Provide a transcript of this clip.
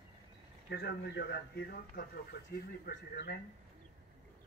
Que és el millor antídot contra el feixisme i precisament.